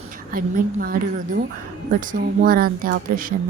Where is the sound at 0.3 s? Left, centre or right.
Right.